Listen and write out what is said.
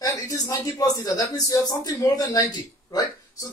And it is 90 plus theta. That means you have something more than 90, right? So